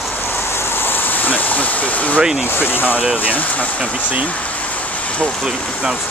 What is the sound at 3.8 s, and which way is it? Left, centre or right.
Speech, right.